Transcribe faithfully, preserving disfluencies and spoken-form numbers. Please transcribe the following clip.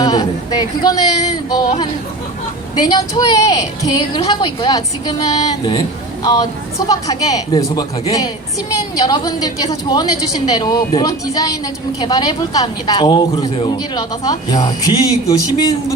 네네. 네, 그거는 뭐 한 내년 초에 계획을 하고 있고요. 지금은 네. 어, 소박하게 네, 소박하게. 네, 시민 여러분들께서 조언해주신 대로 네. 그런 디자인을 좀 개발해 볼까 합니다. 어, 그러세요. 용기를 얻어서. 야, 귀, 그 시민분.